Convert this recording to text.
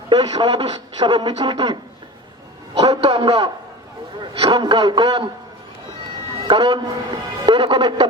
এই সমাবেশ সভা মিছিলটি হয়তো আমরা সংখ্যায় কম, কারণ এরকম একটা।